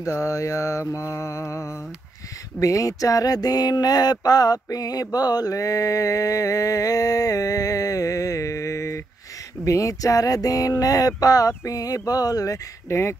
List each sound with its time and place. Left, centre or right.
0.0 s mantra: left
2.6 s a sound: left
12.8 s speech: left